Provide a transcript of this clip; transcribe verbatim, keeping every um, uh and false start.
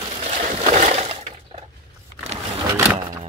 Đây là.